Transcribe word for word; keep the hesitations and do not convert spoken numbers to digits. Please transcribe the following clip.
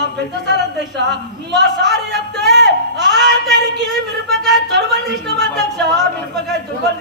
పెద్ద సార్ అధ్యక్ష, మా సారి చెప్తే ఆఖరికి మిరపకాయ తొడబడి ఇష్టం అధ్యక్ష, మిరపకాయ తొడబడి.